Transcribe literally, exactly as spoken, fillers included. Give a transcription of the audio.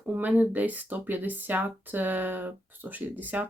У мене десь сто п'ятдесят, сто шістдесят.